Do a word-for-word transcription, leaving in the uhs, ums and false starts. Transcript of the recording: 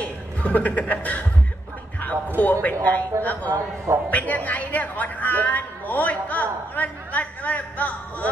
มึงถามครัวเป็นไง ครับผม เป็นยังไงเนี่ยขอทาน โอ้ยก็มันมันมันก็